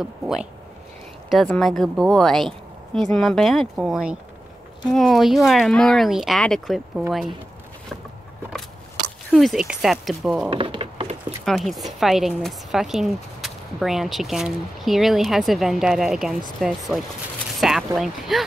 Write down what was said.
Good boy. Does my good boy. He's my bad boy. Oh, you are a morally adequate boy. Who's acceptable? Oh, he's fighting this fucking branch again. He really has a vendetta against this, like, sapling.